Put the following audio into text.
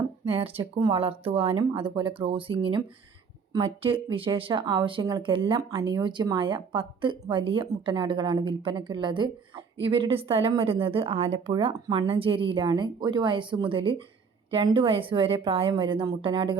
നേർച്ചക്കും വളർത്തുവാനും അതുപോലെ ക്രോസിങ്ങിനും മറ്റ് വിശേഷ ആവശ്യങ്ങൾക്കെല്ലാം അനുയോജ്യമായ 10 വലിയ മുട്ടനാടുകളാണ് വിൽപ്പനയ്ക്കുള്ളത്. ഇവരുടെ സ്ഥലം വരുന്നത് ആലപ്പുഴ മണ്ണഞ്ചേരിയിലാണ്. 1 വയസ്സ് മുതൽ 2 വയസ്സ് വരെ പ്രായം വരുന്ന മുട്ടനാടുകൾ.